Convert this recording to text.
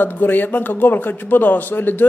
Daadguraya dhanka gobolka Jubbada Hoose oo la.